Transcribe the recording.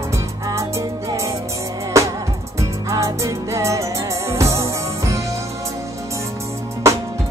I've been there. I've been there.